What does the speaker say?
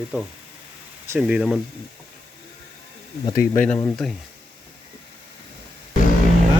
Ito. Kasi hindi naman matibay naman to eh. Ha?